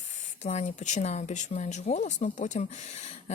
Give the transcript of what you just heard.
В плані починаю більш-менш голосно, потім.